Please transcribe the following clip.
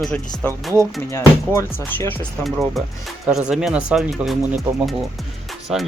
Вже дістав блок, міняє кольца, ще щось там робить. Каже, заміна сальників йому не помогло. Сальник.